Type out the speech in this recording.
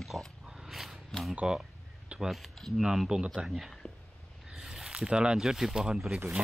Mangkok buat nampung getahnya. Kita lanjut di pohon berikutnya.